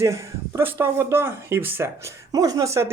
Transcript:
Проста вода і все. Можна садити.